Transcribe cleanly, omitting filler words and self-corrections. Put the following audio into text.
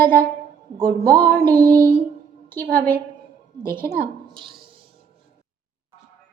আলাদা good morning. কীভাবে দেখে নাও।